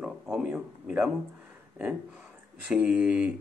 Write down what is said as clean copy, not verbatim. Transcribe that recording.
Ohmios, miramos, ¿eh? Si